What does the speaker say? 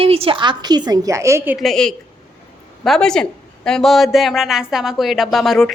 કેવી છે? આખી સંખ્યા. એક એટલે એક, બરાબર છે ને? તમે બધા હમણાં નાસ્તામાં કોઈ ડબ્બામાં રોટલી.